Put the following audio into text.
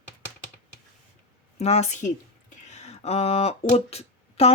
На схід. От.